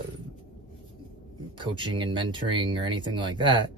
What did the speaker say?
coaching and mentoring or anything like that.